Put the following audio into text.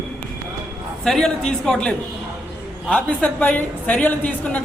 చర్యలు తీసుకోవట్లేదు. ఆఫీసర్పై చర్యలు తీసుకున్న.